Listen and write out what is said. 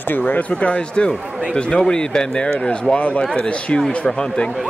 Do, right? That's what guys do. There's nobody been there. There's wildlife that is huge for hunting.